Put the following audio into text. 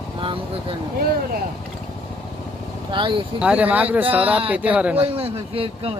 আরে মাগরে সর আটকাইতে পারে না। কই মাছ।